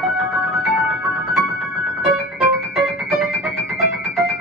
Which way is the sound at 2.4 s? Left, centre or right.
Centre.